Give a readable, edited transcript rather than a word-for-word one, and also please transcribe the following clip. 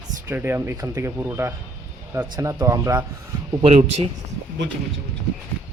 Stadium এখান থেকে পুরোটা যাচ্ছে না, তো আমরা উপরে উঠছি। বুঝছি বুঝছি বুঝছি।